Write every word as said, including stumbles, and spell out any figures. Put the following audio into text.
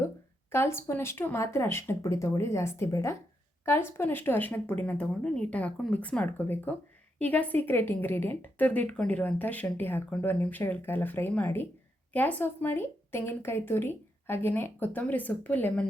ಕಾಲು ಸ್ಪೂನಷ್ಟು ಮಾತ್ರ ಅರ್ಶಿಣದ ಪುಡಿ ತೊಗೊಳ್ಳಿ, ಜಾಸ್ತಿ ಬೇಡ. ಕಾಲು ಸ್ಪೂನಷ್ಟು ಅರ್ಶಿಣದ ಪುಡಿನ ತೊಗೊಂಡು ನೀಟಾಗಿ ಹಾಕ್ಕೊಂಡು ಮಿಕ್ಸ್ ಮಾಡ್ಕೋಬೇಕು. ಈಗ ಸೀಕ್ರೆಟ್ ಇಂಗ್ರೀಡಿಯೆಂಟ್ ತುರಿದಿಟ್ಕೊಂಡಿರುವಂಥ ಶುಂಠಿ ಹಾಕ್ಕೊಂಡು ಒಂದು ನಿಮಿಷಗಳ ಕಾಲ ಫ್ರೈ ಮಾಡಿ ಗ್ಯಾಸ್ ಆಫ್ ಮಾಡಿ ತೆಂಗಿನಕಾಯಿ ತುರಿ, ಹಾಗೆಯೇ ಕೊತ್ತಂಬರಿ ಸೊಪ್ಪು, ಲೆಮನ್.